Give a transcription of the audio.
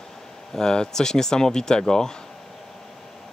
Coś niesamowitego.